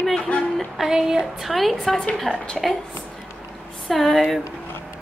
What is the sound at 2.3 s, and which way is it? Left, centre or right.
Speech, centre.